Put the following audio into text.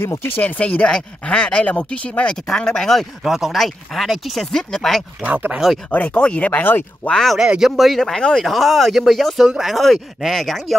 Thêm một chiếc xe này, xe gì đấy bạn? À đây là một chiếc xe máy bay trực thăng đó bạn ơi. Rồi còn đây, à đây chiếc xe Jeep nữa các bạn. Wow các bạn ơi, ở đây có gì đấy bạn ơi? Wow, đây là zombie nữa bạn ơi. Đó, zombie giáo sư các bạn ơi. Nè, gắn vô.